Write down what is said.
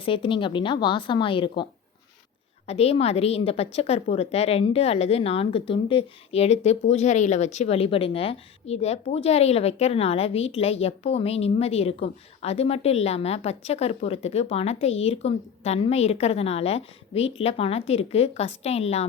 சேர்த்துனீங்க அப்படின்னா வாசமாக இருக்கும். அதே மாதிரி இந்த பச்சை கற்பூரத்தை 2 அல்லது 4 துண்டு எடுத்து பூஜை அறையில் வச்சு வழிபடுங்க. இதை பூஜை அறையில் வைக்கிறதுனால வீட்டில் எப்போவுமே நிம்மதி இருக்கும். அது மட்டும் இல்லாமல் பச்சை கற்பூரத்துக்கு பணத்தை ஈர்க்கும் தன்மை இருக்கிறதுனால வீட்டில் பணத்திற்கு கஷ்டம் இல்லாமல்.